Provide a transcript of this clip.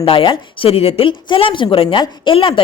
ഉണ്ടായാൽ, ശരീരത്തിൽ ജലാംശം കുറഞ്ഞാൽ എല്ലാം.